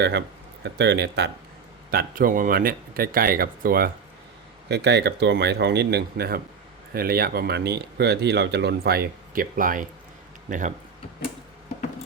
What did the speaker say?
ครับคัตเตอร์เนี่ยตัดช่วงประมาณเนี้ยใกล้ๆกับตัวไหมทองนิดนึงนะครับ ให้ระยะประมาณนี้เพื่อที่เราจะลนไฟเก็บลาย นะครับ